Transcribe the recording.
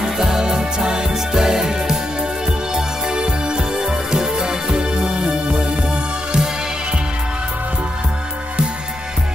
Valentine's Day. If I get my way.